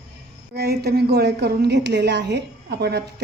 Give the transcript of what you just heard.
बघा, इथं मी गोळे करून घेतलेले आहे. आपण आता.